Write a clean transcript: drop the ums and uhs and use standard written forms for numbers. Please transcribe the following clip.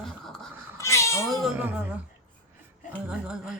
어이구, 어이구, 어이구. 어이구, 어이구, 어이구.